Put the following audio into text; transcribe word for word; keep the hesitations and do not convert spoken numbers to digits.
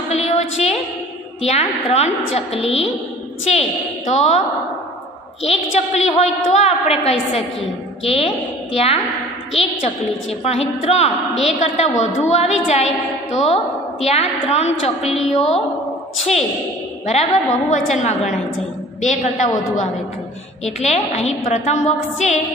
ચકલીઓ છે? ત્યાં ત્રણ ચકલી છે. તો એક ચકલી હોય તો આપણે કહી શકીએ કે ત્યાં એક ચકલી છે, પણ અહીં ત્રણ, બે કરતાં વધુ આવી જાય તો ત્યાં ત્રણ ચકલીઓ છે, બરાબર? બહુવચનમાં ગણાઈ જાય બે કરતાં વધુ આવે એટલે. એટલે અહીં પ્રથમ બોક્સ છે.